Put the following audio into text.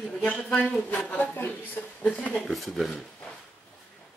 Я позвоню, узнаю, как. До свидания. До свидания.